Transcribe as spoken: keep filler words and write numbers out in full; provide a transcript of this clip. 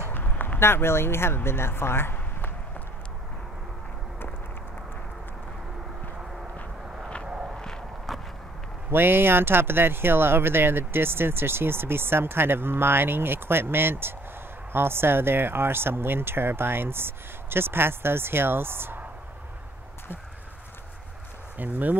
Not really, we haven't been that far. Way on top of that hill over there in the distance, there seems to be some kind of mining equipment. Also, there are some wind turbines just past those hills. And Moo.